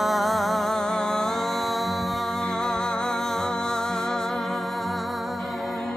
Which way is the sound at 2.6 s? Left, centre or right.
Centre.